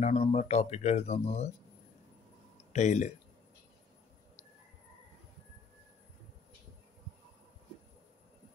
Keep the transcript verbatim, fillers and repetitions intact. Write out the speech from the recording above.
നമ്മൾ ടോപ്പിക് എഴുതുന്നത്, ടെയില്.